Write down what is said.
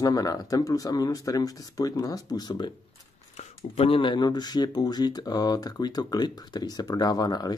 Znamená, ten plus a minus tady můžete spojit mnoha způsoby. Úplně nejjednodušší je použít takovýto klip, který se prodává na.